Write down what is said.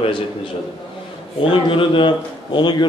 Vəziyyət necədir? Ona görə.